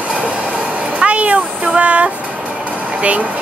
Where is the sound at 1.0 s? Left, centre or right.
Right.